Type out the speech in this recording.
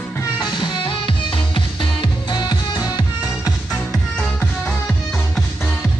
(no speech)